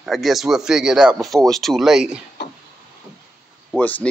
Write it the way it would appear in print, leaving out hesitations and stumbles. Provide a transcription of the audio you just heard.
I guess we'll figure it out before it's too late what's needed.